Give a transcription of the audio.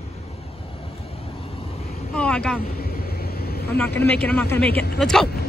Oh, I got him. I'm not going to make it. I'm not going to make it. Let's go.